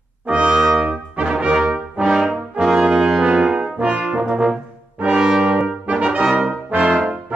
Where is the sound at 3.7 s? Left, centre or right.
Right.